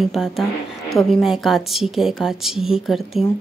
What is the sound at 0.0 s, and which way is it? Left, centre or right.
A woman's voice, centre.